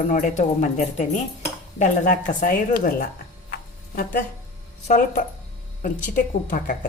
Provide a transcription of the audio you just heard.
ನೋಡಿ ತೊಗೊಂಬಂದಿರ್ತೇನೆ. ಬೆಲ್ಲದಾಗ ಕಸ ಇರೋದಿಲ್ಲ. ಮತ್ತು ಸ್ವಲ್ಪ ಒಂದು ಚಿಟಿಕೆ ಉಪ್ಪು ಹಾಕಾಕತ್ತೀನಿ.